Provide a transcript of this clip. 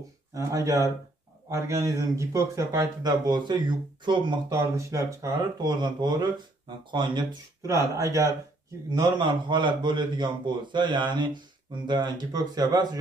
Agar organizm gipoksiya paytida bo'lsa, ko'p miqdorda ishlab chiqarib, to'g'ridan to'g'ri qonga tushib turadi. Agar normal holat bo'ladigan bo'lsa, ya'ni unda gipoksiya emas.